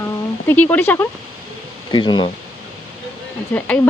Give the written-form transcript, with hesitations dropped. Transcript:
তুই কি করিস এখন? কিছু না। আচ্ছা, এই।